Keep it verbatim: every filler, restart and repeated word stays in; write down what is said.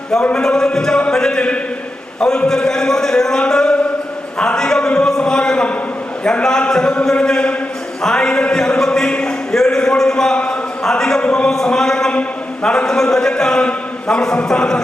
Government അവതരിപ്പിച്ച ബജറ്റിൽ അവതരിപ്പിച്ച ഒരു കാര്യം പറഞ്ഞാൽ, ഏതാണ്ട് അധിക വിഭവ സമാഹരണം എല്ലാ ചെലവും കഴിഞ്ഞ് ആയിരത്തി അറുപത്തി ഏഴ് കോടി രൂപ അധിക വിഭവ സമാഹരണം നടക്കുന്ന ഒരു ബജറ്റാണ് നമ്മുടെ സംസ്ഥാനത്തിന്.